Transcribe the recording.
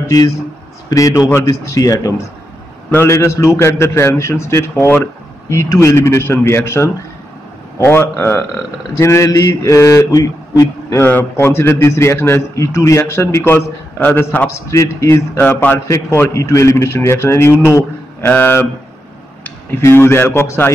Is spread over these three atoms. Now let us look at the transition state for E2 elimination reaction. Or generally we consider this reaction as E2 reaction because the substrate is perfect for E2 elimination reaction, and you know if you use alkoxide.